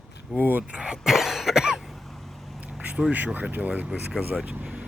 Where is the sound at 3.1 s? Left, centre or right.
Right.